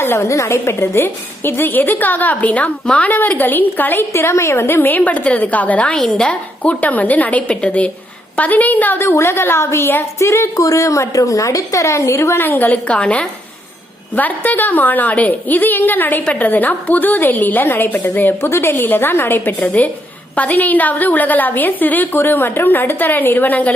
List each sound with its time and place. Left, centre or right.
0.0 s a woman's voice: left
4.1 s a woman's voice: left
12.4 s a woman's voice: left